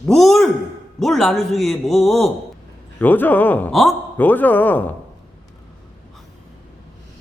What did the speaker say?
뭘? 뭘 나를 소개해, 뭐? 여자. 어? 여자.